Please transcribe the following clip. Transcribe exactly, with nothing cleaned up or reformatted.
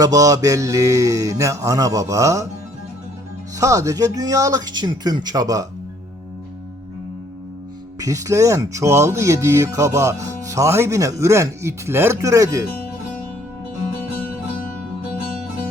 Akraba belli ne ana baba, sadece dünyalık için tüm çaba. Pisleyen çoğaldı yediği kaba, sahibine üren itler türedi.